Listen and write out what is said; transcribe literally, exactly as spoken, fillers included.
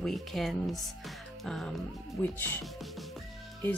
Weekends, um, which is